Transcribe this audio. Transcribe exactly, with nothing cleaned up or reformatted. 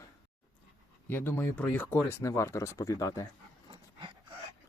Я думаю, про їх користь не варто розповідати.